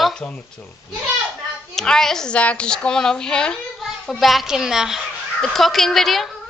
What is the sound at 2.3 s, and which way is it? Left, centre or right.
A woman's voice, left.